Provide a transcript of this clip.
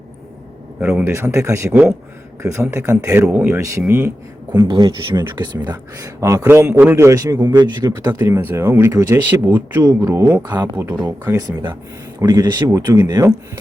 여러분들이 선택하시고 그 선택한 대로 열심히 공부해 주시면 좋겠습니다. 그럼 오늘도 열심히 공부해 주시길 부탁드리면서요. 우리 교재 15쪽으로 가보도록 하겠습니다. 우리 교재 15쪽인데요.